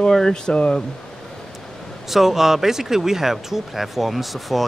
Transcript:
So basically, we have two platforms for